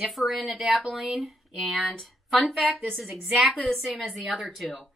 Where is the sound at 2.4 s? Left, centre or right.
Centre.